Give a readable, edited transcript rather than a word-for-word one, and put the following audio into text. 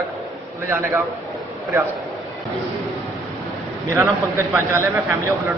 ले जाने का प्रयास करूँगा। मेरा नाम पंकज पांचाल है, मैं family of blood.